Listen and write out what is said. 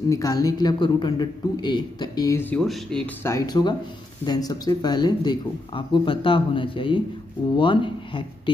निकालने के लिए आपको √2a, तो a is your 8 sides होगा। Then सबसे पहले देखो आपको पता होना चाहिए 1 हेक्टेयर।